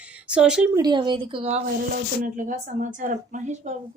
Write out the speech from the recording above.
Social media వేదికగా viral అవుతున్నట్లుగా సమాచారం. మహేష్ బాబుకు.